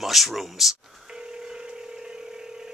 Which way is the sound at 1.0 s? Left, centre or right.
Centre.